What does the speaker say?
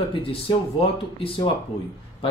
Pedir seu voto e seu apoio.